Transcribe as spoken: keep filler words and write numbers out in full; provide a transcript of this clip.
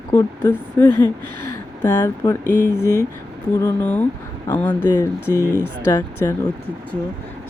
করতেছে। তারপর এই যে পুরনো আমাদের যে স্ট্রাকচার, ঐতিহ্য।